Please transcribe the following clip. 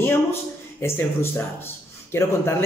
Estén frustrados. Quiero contarles